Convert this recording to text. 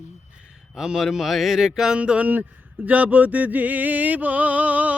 আমার মায়ের কান্দন যাবত জীবন।